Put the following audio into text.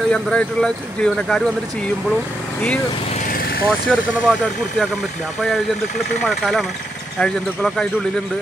യന്ത്രമായിട്ടുള്ള ജീവനക്കാർ വന്നിട്ട് ചെയ്യുമ്പോഴും ഈ പോസ്റ്റ് കിടക്കുന്ന ഭാഗത്ത് അവർക്ക് വൃത്തിയാക്കാൻ പറ്റില്ല. അപ്പോൾ ഇഴജന്തുക്കൾ ഇപ്പോൾ മഴക്കാലമാണ്, ഇഴജന്തുക്കളൊക്കെ അതിന്റെ ഉള്ളിലുണ്ട്.